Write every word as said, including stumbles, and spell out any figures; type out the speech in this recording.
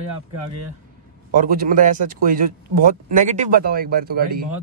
आपके आगे है। और कुछ मतलब ऐसा कोई जो बहुत नेगेटिव बताओ एक बार तो गाड़ी की। बहुत।